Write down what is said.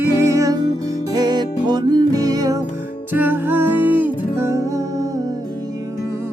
ยงเหตุผลเดียวจะให้เธอ อยู่